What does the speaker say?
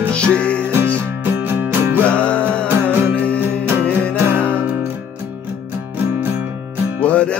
She's running out. Whatever.